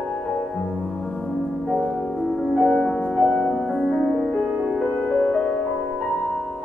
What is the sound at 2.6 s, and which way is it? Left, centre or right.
Music, centre.